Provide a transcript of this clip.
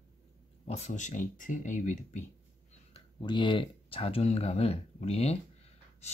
Associate A with B. 우리의 자존감을 우리의